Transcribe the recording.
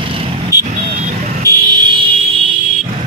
(no speech)